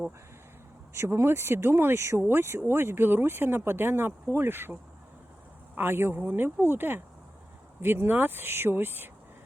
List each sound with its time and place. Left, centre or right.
0.9 s speech: right